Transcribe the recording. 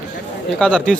1030.